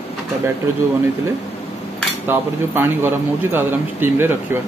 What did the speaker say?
ତା ବ୍ୟାଟର ଯେଉଁ ବନେଇଥିଲେ, ତାପରେ ଯେଉଁ ପାଣି ଗରମ ହେଉଛି, ତା ଦେହରେ ଆମେ ଷ୍ଟିମ୍ରେ ରଖିବା।